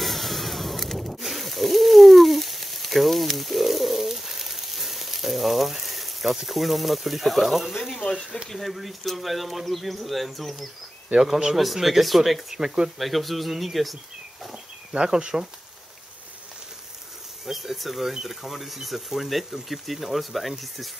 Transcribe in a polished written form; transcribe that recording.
Oh, Gold. Oh. Ja, ganze Kohlen haben wir natürlich verbraucht. Also minimal Stückchen will ich da vielleicht mal probieren von deinem Tofu. Ja, kannst du mal. Wissen, schmeckt echt gut. Schmeckt. Schmeckt gut. Weil ich hab sowas noch nie gegessen. Nein, kannst du schon. Weißt du, jetzt aber hinter der Kamera ist, ist er voll nett und gibt jedem alles, aber eigentlich ist das